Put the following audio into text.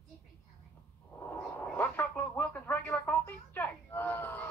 One truckload Wilkins regular coffee? Check.